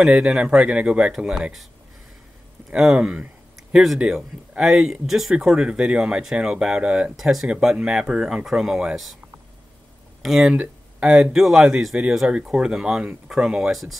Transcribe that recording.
And I'm probably going to go back to Linux. Here's the deal. I just recorded a video on my channel about testing a button mapper on ChromeOS. And I do a lot of these videos. I record them on ChromeOS.